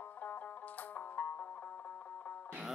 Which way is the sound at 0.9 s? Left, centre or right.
Left.